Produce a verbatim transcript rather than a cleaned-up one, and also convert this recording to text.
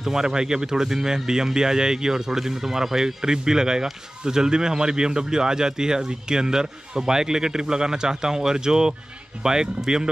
तुम्हारे भाई की अभी थोड़े दिन में बी एम भी आ जाएगी और थोड़े दिन में तुम्हारा भाई ट्रिप भी लगाएगा। तो जल्दी में हमारी B M W आ जाती है वीक के अंदर, तो बाइक लेके ट्रिप लगाना चाहता हूँ। और जो बाइक बी।